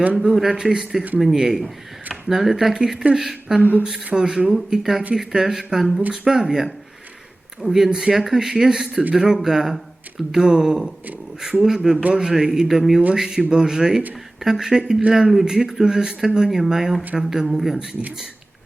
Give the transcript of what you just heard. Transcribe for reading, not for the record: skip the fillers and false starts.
On był raczej z tych mniej. No ale takich też Pan Bóg stworzył i takich też Pan Bóg zbawia. Więc jakaś jest droga do służby Bożej i do miłości Bożej, także i dla ludzi, którzy z tego nie mają, prawdę mówiąc, nic.